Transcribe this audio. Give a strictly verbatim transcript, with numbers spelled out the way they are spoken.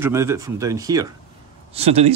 Remove it from down here. So do these